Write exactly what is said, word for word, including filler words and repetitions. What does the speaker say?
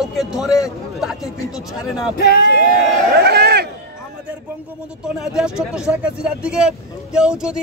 কাউকে ধরে তাকে কিন্তু ছাড়ে না। আমাদের বঙ্গবন্ধু তনয়া দেশরত্ন শেখ হাসিনার দিকে কেউ যদি।